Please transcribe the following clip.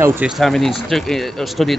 Noticed, having studied.